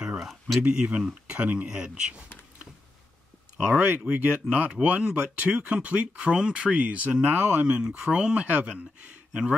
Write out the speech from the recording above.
Era, maybe even cutting edge. All right, we get not one, but two complete chrome trees, and now I'm in chrome heaven. And right